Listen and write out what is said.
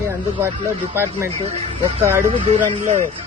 అందుబాటులో డిపార్ట్మెంట్ ఒక్క అడుగు దూరంలో.